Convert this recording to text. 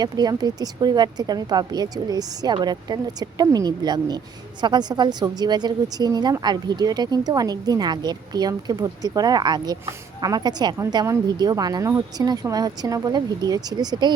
প্রিয়ম প্রীতিশ পরিবার থেকে আমি পাপিয়া চলে এসেছি আবার একটা ছোট্ট মিনি ব্লগ নিয়ে। সকাল সকাল সবজি বাজার গুছিয়ে নিলাম। আর ভিডিওটা কিন্তু অনেক দিন আগের, প্রিয়মকে ভর্তি করার আগে। আমার কাছে এখন তেমন ভিডিও বানানো হচ্ছে না, সময় হচ্ছে না বলে ভিডিও ছিল সেটাই।